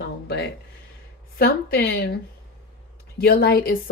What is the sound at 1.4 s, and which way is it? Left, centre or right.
Speech, left.